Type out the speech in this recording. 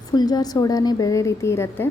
Full jar ಸೋಡಾನೇ ಬೇರೆ ರೀತಿ ಇರುತ್ತೆ.